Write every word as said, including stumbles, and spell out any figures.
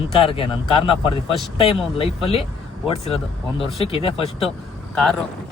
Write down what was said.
ನನ್ನ ಕಾರ್ಗೆ ನನ್ನ ಕಾರ್ನ for the first time ಒಂದು ಲೈಫಲ್ಲಿ ಓಡಿಸಿರೋದು. ಒಂದು ವರ್ಷಕ್ಕೆ ಇದೆ ಫಸ್ಟು ಕಾರು.